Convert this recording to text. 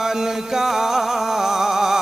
का।